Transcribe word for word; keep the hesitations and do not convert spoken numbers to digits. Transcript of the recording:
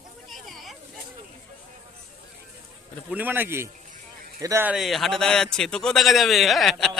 এটা পূর্ণিমা নাকি এটা? আরে হাটে দেখা যাচ্ছে, তোকেও দেখা যাবে। হ্যাঁ।